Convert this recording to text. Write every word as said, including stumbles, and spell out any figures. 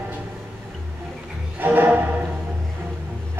(no speech)